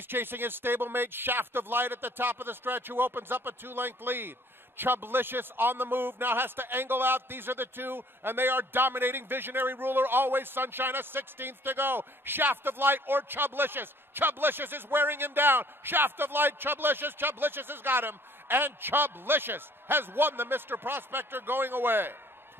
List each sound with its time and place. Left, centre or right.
0.1 s speech: right